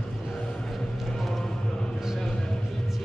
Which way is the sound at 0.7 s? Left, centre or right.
Centre.